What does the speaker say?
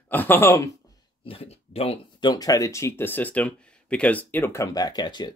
Don't try to cheat the system because it'll come back at you.